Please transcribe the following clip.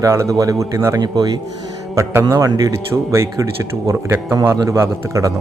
ഒരാൾ ഇതുപോലെ വീട്ടിൽ നിന്ന് ഇറങ്ങിപ്പോയി, പെട്ടെന്ന് വണ്ടി ഇടിച്ചു, ബൈക്ക് ഇടിച്ചിട്ട് രക്തം വാർന്നൊരു ഭാഗത്ത് കിടന്നു.